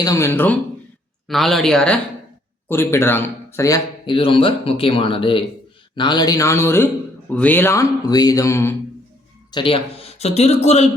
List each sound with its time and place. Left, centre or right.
0.0 s a man's voice: centre; by 10.8 s left